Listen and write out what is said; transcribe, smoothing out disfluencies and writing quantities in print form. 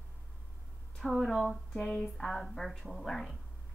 Total days of virtual learning.